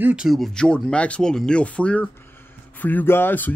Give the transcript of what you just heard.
YouTube of Jordan Maxwell and Neil Freer for you guys so